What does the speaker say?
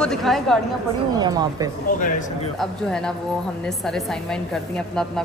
वो दिखाएं, गाड़ियाँ पड़ी हुई हैं वहाँ पे। अब जो है ना वो हमने सारे साइन वाइन कर दिए, अपना अपना।